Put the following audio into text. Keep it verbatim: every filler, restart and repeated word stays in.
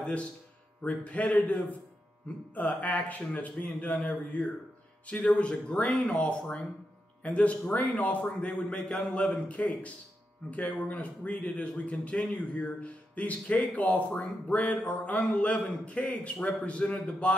This repetitive uh, action that's being done every year. See, there was a grain offering, and this grain offering, they would make unleavened cakes. Okay, we're gonna read it as we continue here. These cake offering, bread or unleavened cakes, represented the body.